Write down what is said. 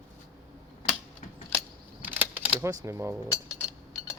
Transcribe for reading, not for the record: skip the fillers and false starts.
Чогось нема, Володь.